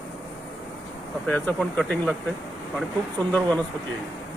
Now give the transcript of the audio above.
आता याचं पण कटिंग लागते आणि खूप सुंदर वनस्पती आहे.